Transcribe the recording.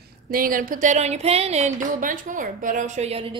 Then you're going to put that on your pan and do a bunch more, but I'll show you how to do